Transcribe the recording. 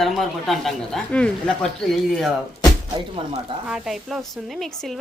అలమారు పట్టు అంటాం కదా, ఇలా పట్టు ఇది ఐటమ్ అనమాట. ఆ టైప్లో వస్తుంది మీకు. సిల్వర్.